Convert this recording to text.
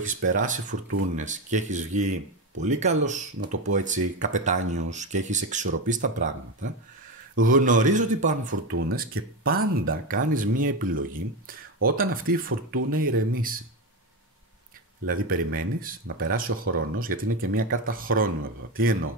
Έχεις περάσει φουρτούνες και έχεις βγει πολύ καλός, να το πω έτσι, καπετάνιος και έχεις εξισορροπήσει τα πράγματα, γνωρίζεις ότι υπάρχουν φουρτούνες και πάντα κάνεις μία επιλογή όταν αυτή η φουρτούνα ηρεμήσει. Δηλαδή περιμένεις να περάσει ο χρόνος, γιατί είναι και μία κάρτα χρόνου εδώ. Τι εννοώ;